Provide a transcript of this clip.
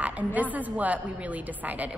And this is what we really decided.